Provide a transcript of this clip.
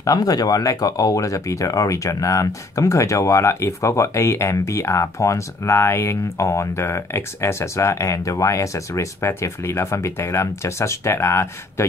嗱，咁佢就話 let 個 O 咧就 be the origin 啦。咁佢就話啦，if 嗰個 A and B are points lying on the x-axis 啦 and the y-axis respectively 啦，分別地啦，就 such that 啊，the